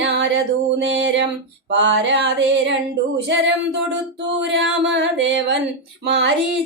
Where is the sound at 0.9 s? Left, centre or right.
Right.